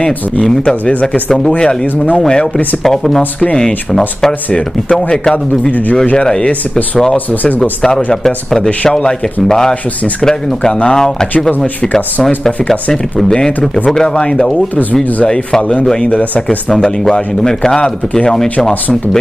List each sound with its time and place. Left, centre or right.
0.4 s speech: centre
2.2 s speech: left
2.9 s speech: centre
4.9 s speech: centre
7.8 s speech: centre
11.8 s speech: left
13.8 s speech: left
16.0 s speech: left
16.4 s speech: centre
16.8 s speech: left
18.3 s speech: centre